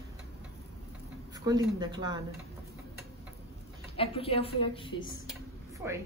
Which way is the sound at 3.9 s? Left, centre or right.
Centre.